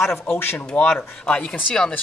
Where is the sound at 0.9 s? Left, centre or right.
Left.